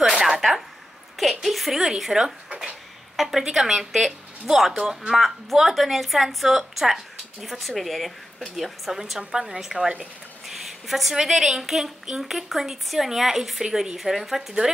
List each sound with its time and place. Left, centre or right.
0.1 s a sound: centre
0.4 s a woman's voice: centre
3.2 s a woman's voice: centre
9.3 s a woman's voice: centre
10.4 s a sound: centre
11.1 s a woman's voice: centre